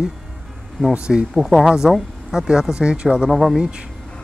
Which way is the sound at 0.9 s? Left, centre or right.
Right.